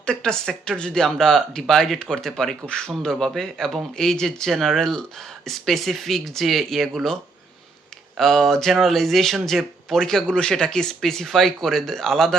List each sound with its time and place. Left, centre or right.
0.0 s speech: left
8.2 s speech: centre
10.2 s speech: left